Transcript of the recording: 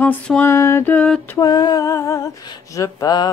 Prends soin de toi, je pars.